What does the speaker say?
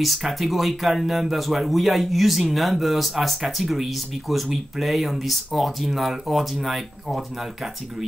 Categorical numbers. Well, we are using numbers as categories because we play on this ordinal category.